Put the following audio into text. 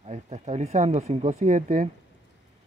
Ahí está estabilizando, 5.7.